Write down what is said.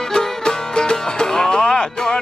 Ah.